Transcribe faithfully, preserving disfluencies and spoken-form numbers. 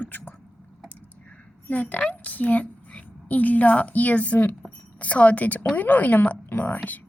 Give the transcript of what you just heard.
Buçuk. Neden ki? İlla yazın sadece oyun oynamak mı var?